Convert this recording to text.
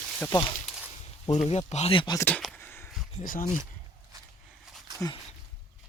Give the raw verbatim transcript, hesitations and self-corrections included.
எப்பா, ஒரு வழியாக பாதையை பார்த்துட்டேன். ஏ சாமி.